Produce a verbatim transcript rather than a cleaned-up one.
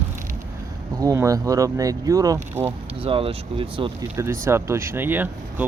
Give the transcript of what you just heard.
Гуми виробник Дюро, по залишку відсотків п'ятдесят точно є.